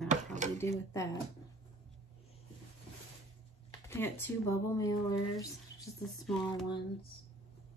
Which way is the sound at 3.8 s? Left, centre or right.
Centre.